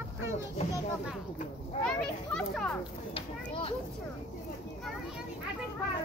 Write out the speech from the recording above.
Harry Potter. Harry Potter.